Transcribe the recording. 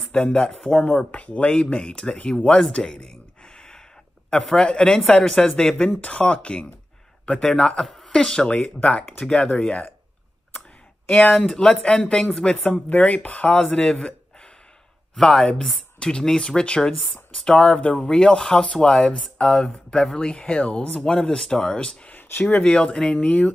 Than that former playmate that he was dating. An insider says they have been talking, but they're not officially back together yet. And let's end things with some very positive vibes to Denise Richards, star of The Real Housewives of Beverly Hills, one of the stars. She revealed in a new